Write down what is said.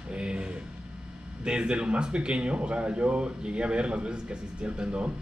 Desde lo más pequeño, o sea, yo llegué a ver las veces que asistí al Pendón.